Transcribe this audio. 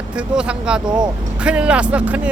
아파트도 상가도 큰일 났어, 큰일.